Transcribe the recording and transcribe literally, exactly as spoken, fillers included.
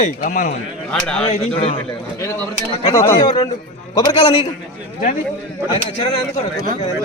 రమ్మను. కొబ్బరికాయల నీకు.